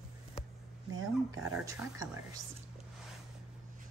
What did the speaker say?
Now we've got our tricolors.